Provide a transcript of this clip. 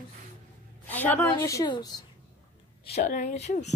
Show them your shoes. Show them your shoes.